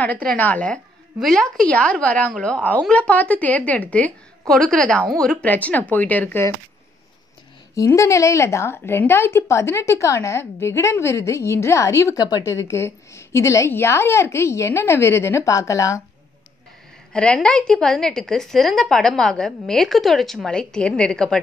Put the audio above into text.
நடத்துறனால விழாக்கு யார் வராங்களோ அவங்கள பார்த்து தேர்ந்தெடுத்து கொடுக்கறதாவும் ஒரு பிரச்சனை போயிட்டு இருக்கு. இந்த நிலையில தான் 2018க்கான விகடன் விருது இன்று அறிவிக்கப்பட்டிருக்கு. இதுல யார் யாருக்கு என்னென்ன விருதுன்னு பார்க்கலாம். 2018க்கு சிறந்த படமாக மேற்கு தொடர்ச்சி மலை தேர்ந்தெடுக்கப்பட்டது.